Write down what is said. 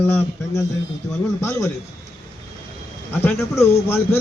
బెంగాల్ జరిగిన ఉద్యమాలు వాళ్ళు పాల్గొలేదు. అట్లాంటప్పుడు వాళ్ళ పేరు.